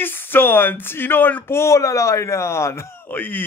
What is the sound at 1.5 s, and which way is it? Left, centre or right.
Speech, left.